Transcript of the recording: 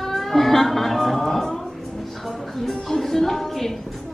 Schattig. Komt ze nog een keer?